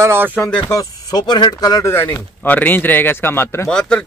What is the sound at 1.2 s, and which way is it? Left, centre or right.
Speech, left.